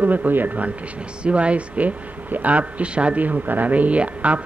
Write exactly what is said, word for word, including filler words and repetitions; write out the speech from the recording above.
में कोई एडवांटेज नहीं, सिवाय इसके कि आपकी शादी हम करा रहे हैं, ये आप।